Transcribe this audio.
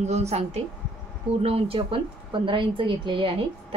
समजावून सांगते. पूर्ण उंची आपण 15 इंच घेतलेली आहे.